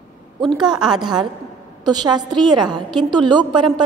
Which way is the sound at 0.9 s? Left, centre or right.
Centre.